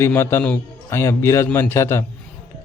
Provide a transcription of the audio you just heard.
માતાનું અહીંયા બિરાજમાન થયા હતા.